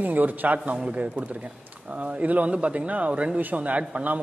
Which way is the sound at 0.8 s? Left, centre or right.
Right.